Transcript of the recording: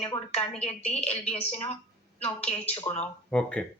കൊടുക്കാന്ന് കരുതി LBSനും നോക്കി വെച്ചുക്കണു. ഓക്കെ.